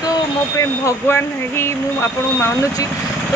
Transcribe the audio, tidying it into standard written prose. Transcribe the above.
ତ ମୋ ପାଇଁ ଭଗବାନ ହିଁ ମୁଁ ଆପଣଙ୍କୁ ମାନୁଛି। ତ।